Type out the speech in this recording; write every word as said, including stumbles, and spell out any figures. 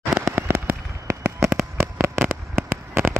(no speech)